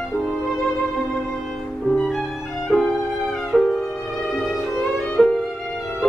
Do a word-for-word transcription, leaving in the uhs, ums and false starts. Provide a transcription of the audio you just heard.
(no speech)